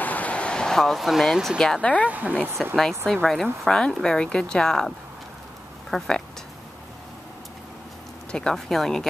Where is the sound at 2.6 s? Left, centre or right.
Centre.